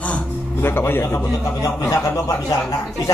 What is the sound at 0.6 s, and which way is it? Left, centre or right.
Speech, left.